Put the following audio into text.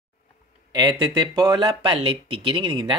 Ete pola paletti.